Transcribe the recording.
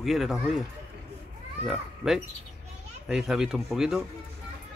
Quieres la joya. Ya, ¿veis? Ahí se ha visto un poquito.